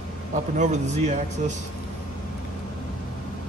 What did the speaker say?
Up and over the Z-axis.